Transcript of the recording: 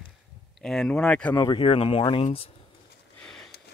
And when I come over here in the mornings,